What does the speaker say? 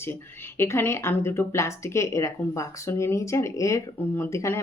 এখানে আমি দুটো প্লাস্টিকে এরকম বাক্স নিয়ে নিয়েছি, আর এর মধ্যেখানে।